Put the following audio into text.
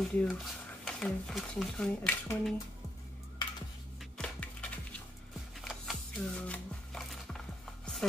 Do 10, 15, 20, a 20. So